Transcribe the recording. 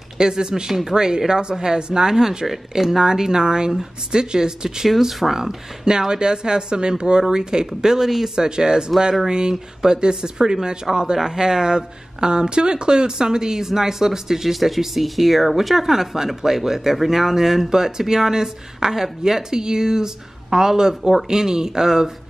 is this machine great, it also has 999 stitches to choose from. Now it does have some embroidery capabilities such as lettering, but this is pretty much all that I have to include some of these nice little stitches that you see here, which are kind of fun to play with every now and then. But to be honest, I have yet to use all of or any of